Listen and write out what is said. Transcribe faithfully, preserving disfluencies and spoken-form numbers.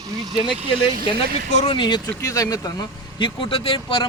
ज्यानं केलंय ह्यानं बी करू नये, हे चुकीचं आहे मित्रांनो. ही कुठं तरी परं.